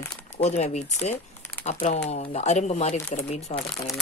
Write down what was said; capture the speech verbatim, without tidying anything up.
கோதுமை பீட்ஸு, அப்புறம் இந்த அரும்பு மாதிரி இருக்கிற பீட்ஸ் ஆர்டர் பண்ணியிருந்தேன்.